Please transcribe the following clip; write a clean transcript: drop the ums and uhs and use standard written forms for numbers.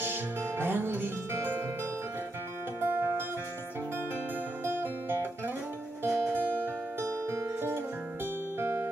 And leave.